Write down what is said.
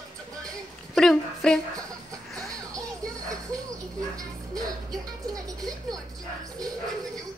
Frum, frum. It is not so cool if you ask me. You're acting like a Glibnorb, do you see?